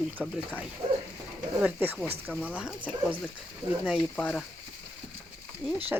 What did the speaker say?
Юлька брикає. Вертихвостка мала, а це козлик від неї пара. І ще.